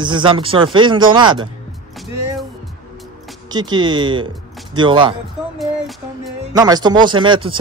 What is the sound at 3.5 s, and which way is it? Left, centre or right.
Speech, centre.